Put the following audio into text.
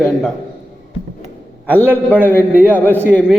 வேண்டாம், அல்லல் பட வேண்டிய அவசியமே.